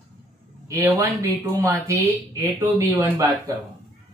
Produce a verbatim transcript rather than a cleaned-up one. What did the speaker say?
A one B two માંથી એ two બી one બાદ કરવાનું.